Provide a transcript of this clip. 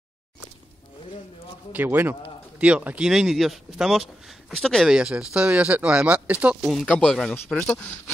Qué bueno. Tío, aquí no hay ni Dios. Estamos... ¿Esto qué debería ser? Esto debería ser... No, además, esto un campo de granos. Pero esto...